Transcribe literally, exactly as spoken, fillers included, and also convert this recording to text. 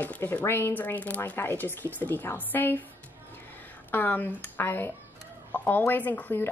If it rains or anything like that, it just keeps the decal safe. Um, I always include